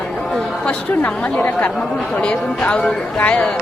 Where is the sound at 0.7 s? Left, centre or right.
Left.